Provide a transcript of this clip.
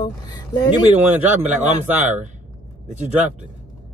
You be the one to drop me like, oh, I'm sorry that you dropped it.